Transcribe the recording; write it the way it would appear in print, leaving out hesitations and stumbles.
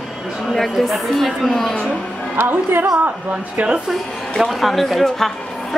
Le-a găsit, mă. A, uite, era Blanche, chiar era un amic aici. Ha.